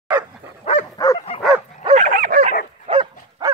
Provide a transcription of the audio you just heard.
(no speech)